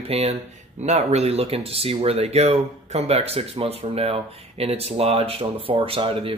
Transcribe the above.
Pan, not really looking to see where they go. Come back 6 months from now and it's lodged on the far side of the